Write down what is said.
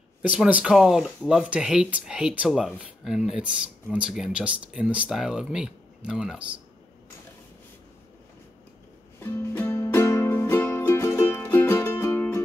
This one is called Love to Hate, Hate to Love, and it's, once again, just in the style of me, no one else.